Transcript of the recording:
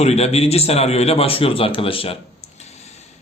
Soruyla, birinci senaryoyla başlıyoruz arkadaşlar.